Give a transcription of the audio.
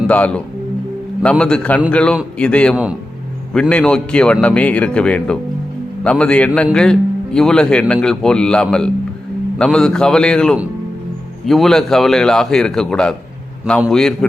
இருந்தாலும் நமது கண்களும் இதயமும் விண்ணை நோக்கிய வண்ணமே இருக்க வேண்டும். நமது எண்ணங்கள் இவ்வுலக எண்ணங்கள் போல் இல்லாமல், நமது கவலைகளும் இவ்வுலக கவலைகளாக இருக்கக்கூடாது. நாம் உயிர்.